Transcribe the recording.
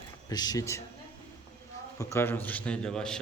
Пишіть. Покажемо зручний для вас час.